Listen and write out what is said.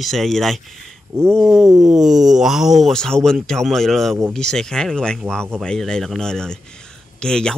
Xe gì đây? Wow, sâu bên trong là một chiếc xe khác đó các bạn. Wow, có vẻ đây là cái nơi rồi che giấu.